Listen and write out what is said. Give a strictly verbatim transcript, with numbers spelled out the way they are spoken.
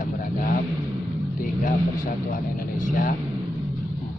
Beragam. Tiga. Persatuan Indonesia.